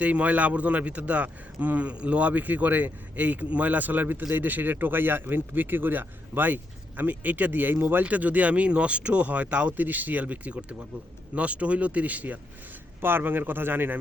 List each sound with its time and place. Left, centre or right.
0.0 s speech: centre